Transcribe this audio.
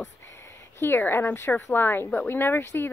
here, and I'm sure flying, but we never see